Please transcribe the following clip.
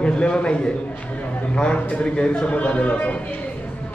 घडलेला नाही आहे, हा काहीतरी गैरसमज झालेला असा.